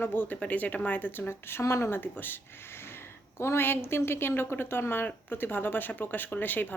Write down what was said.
বলতে পারি যে এটা মায়েদের জন্য একটা সম্মাননা দিবস। কোনো একদিনকে কেন্দ্র করে তো আর মার প্রতি ভালোবাসা প্রকাশ করলে সেই।